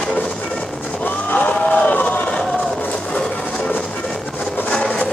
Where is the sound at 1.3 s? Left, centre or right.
Left.